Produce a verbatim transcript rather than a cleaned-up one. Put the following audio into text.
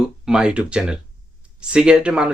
My YouTube channel. সিগারেটে মানুষ।